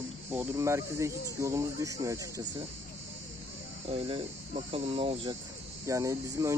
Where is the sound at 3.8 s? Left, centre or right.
Right.